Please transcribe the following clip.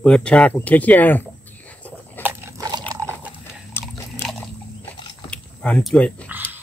เปิดฉากเคี้ยวๆ หวานจ้วย